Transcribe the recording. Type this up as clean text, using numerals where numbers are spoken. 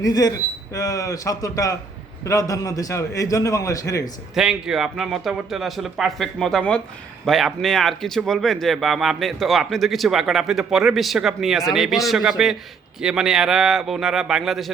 নিজের স্বার্থটা প্রাধান্য দিয়েছে, এই জন্য বাংলাদেশ হেরে গেছে। Thank you, আপনার মতামতটা আসলে পারফেক্ট মতামত। ভাই, আপনি আর কিছু বলবেন যে আপনি তো কিছু, কারণ আপনি তো পরের বিশ্বকাপ নিয়ে আসেন, এই বিশ্বকাপে মানে এরা ওনারা বাংলাদেশের।